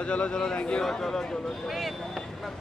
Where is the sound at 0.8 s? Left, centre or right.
Centre.